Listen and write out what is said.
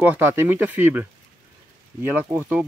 Cortar, tem muita fibra. E ela cortou.